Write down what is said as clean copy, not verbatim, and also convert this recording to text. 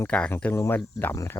กาข้างเทิงลงมาดำนะครับ